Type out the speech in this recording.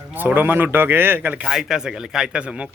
ছোট মানুষ ডগে খালি খাইতেছে, খালি খাইতেছে মুখ।